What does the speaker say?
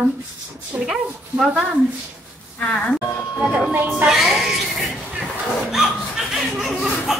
There we go. Well done. And a little name badge.